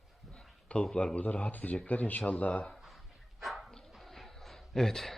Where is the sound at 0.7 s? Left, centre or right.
Left.